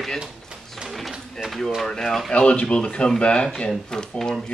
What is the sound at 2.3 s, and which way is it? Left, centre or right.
Speech, left.